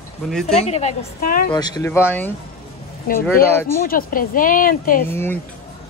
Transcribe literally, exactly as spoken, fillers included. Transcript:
Será Bonito, hein? Que ele vai gostar? Eu acho que ele vai, hein? Meu Deus, muitos presentes. Muito.